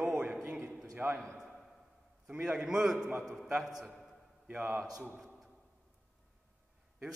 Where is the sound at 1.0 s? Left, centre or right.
Right.